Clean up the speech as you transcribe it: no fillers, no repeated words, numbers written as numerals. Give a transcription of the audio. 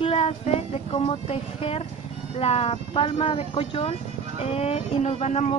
Clase de cómo tejer la palma de coyol y nos van a